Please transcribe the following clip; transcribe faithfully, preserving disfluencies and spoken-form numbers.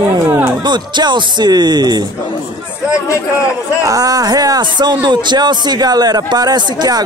Do Chelsea. A reação do Chelsea, galera, parece que agora.